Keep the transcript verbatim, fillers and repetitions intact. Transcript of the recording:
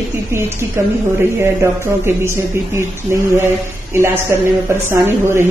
PPE की कमी हो रही है, डॉक्टरों के बीच में पीपीई नहीं है, इलाज करने में परेशानी हो रही।